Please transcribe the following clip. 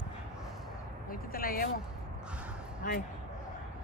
Ahorita te la llevo. Ay.